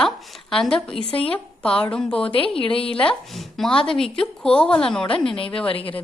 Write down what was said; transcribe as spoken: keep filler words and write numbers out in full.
அந்த இசையை பாடும்போதே இடையில மாதவிக்கு கோவலனோட நினைவு வருகிறது.